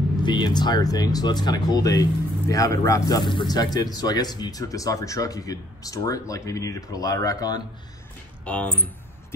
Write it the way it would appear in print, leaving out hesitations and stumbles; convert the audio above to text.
The entire thing. So that's kind of cool. They have it wrapped up and protected. So I guess if you took this off your truck, you could store it. Like maybe you need to put a ladder rack on.